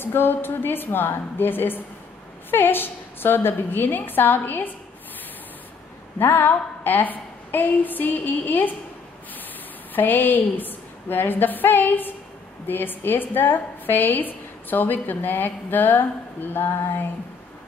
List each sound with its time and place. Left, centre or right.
0.0 s a woman's voice: left
6.1 s a woman's voice: left
9.9 s a woman's voice: left